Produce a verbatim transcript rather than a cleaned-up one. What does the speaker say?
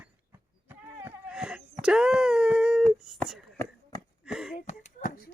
Cześć!